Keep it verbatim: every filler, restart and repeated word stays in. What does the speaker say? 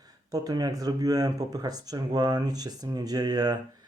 Po tym, jak zrobiłem popychacz sprzęgła, nic się z tym nie dzieje.